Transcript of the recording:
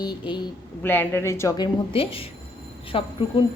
এই ব্লেন্ডারের জগের মধ্যে সবটুকুন।